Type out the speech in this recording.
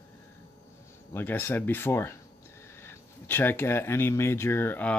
Like I said before, check at any major